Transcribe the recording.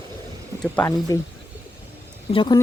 একটু পানি দিই। যখন।